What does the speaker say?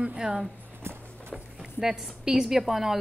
That's peace be upon all.